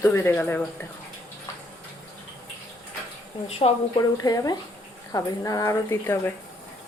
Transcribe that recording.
তো বেড়ে গেল এবার দেখো, সব উপরে উঠে যাবে, খাবে না, আরও দিতে হবে।